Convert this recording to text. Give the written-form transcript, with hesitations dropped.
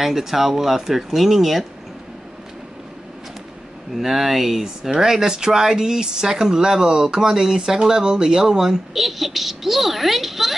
Hang the towel after cleaning it. Nice. All right, let's try the second level. Come on, Dailene, second level, the yellow one. It's explore and find.